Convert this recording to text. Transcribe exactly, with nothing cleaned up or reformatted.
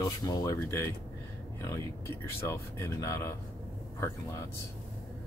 Schmo every day. You know, you get yourself in and out of parking lots.